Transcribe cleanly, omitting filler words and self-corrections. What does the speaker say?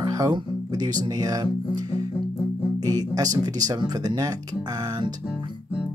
At home with using the SM57 for the neck and